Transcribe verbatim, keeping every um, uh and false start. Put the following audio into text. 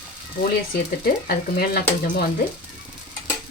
போலியை சேர்த்துட்டு அதுக்கு மேலே நான் கொஞ்சமாக வந்து.